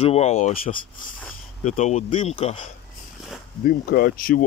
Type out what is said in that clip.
Жевалова сейчас. Это вот дымка. Дымка от чего?